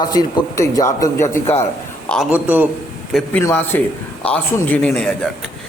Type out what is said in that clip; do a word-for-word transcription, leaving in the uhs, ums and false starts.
রাশির প্রত্যেক জাতক জাতিকার আগত এপ্রিল মাসে আসুন জেনে নেওয়া যাক।